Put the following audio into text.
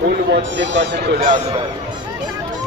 মূল মঞ্চের কাছে চলে আসবেন।